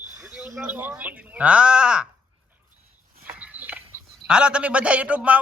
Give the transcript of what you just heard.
હા, હાલો, તમે બધા યુટ્યુબમાં.